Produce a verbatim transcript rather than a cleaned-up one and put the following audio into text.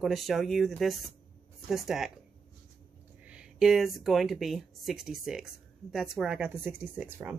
Going to show you that this, this stack is going to be sixty-six. That's where I got the sixty-six from.